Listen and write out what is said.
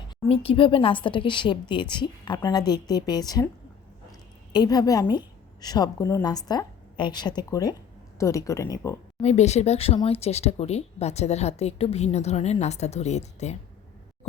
আমি কিভাবে নাস্তাটাকে শেপ দিয়েছি আপনারা দেখতেই পেয়েছেন। এইভাবে আমি সবগুলো নাস্তা একসাথে করে তৈরি করে নেব। আমি বেশিরভাগ সময় চেষ্টা করি বাচ্চাদের হাতে একটু ভিন্ন ধরনের নাস্তা ধরিয়ে দিতে।